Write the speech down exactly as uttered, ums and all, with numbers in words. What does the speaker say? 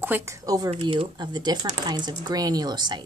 Quick overview of the different kinds of granulocytes.